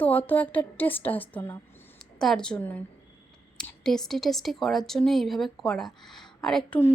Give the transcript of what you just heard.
তো অত একটা টেস্ট আসতো না, তার জন্যই টেস্টি টেস্টি করার জন্য এইভাবে করা। আর একটু।